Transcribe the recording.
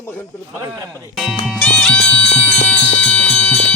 மகன் பிறப்பது. மகன் பிறப்பது.